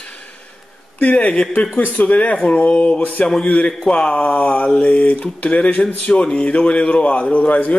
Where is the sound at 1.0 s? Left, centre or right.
Left.